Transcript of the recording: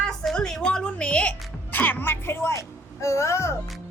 ซื้อรีโวรุ่นนี้ แถมแม็กให้ด้วย เออ